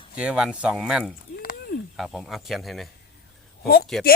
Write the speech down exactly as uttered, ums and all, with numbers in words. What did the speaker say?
เจวันสองแม่น ครับผมเอาเขียนให้หน่อย หกเจ็ด